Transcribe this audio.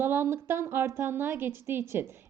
Azalanlıktan artanlığa geçtiği için.